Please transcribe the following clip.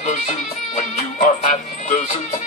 The zoo, when you are at the zoo.